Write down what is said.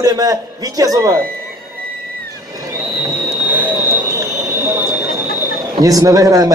Budeme vítězové. Nic nevyhrajeme.